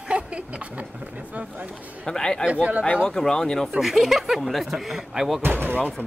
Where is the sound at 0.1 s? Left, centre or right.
Right.